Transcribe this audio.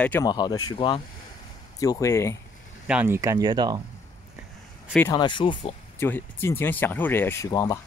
这么好的时光，就会让你感觉到非常的舒服，就尽情享受这些时光吧。